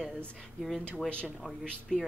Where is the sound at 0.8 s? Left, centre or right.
Left.